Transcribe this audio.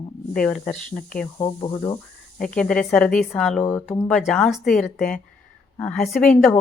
ದೇವರ ದರ್ಶನಕ್ಕೆ ಹೋಗಬಹುದು. ಏಕೆಂದರೆ ಸರದಿ ಸಾಲು ತುಂಬ ಜಾಸ್ತಿ ಇರುತ್ತೆ. ಹಸಿವೆಯಿಂದ.